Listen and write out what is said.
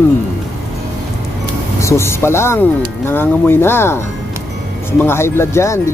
Sus pa lang, nangangamoy na. Sa mga high blood dyan,